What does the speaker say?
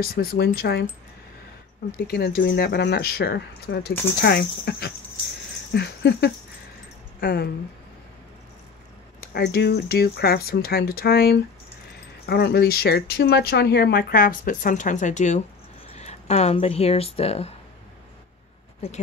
Christmas windchime. I'm thinking of doing that, but I'm not sure. It's gonna take some time. I do crafts from time to time. I don't really share too much on here, my crafts, but sometimes I do. But here's the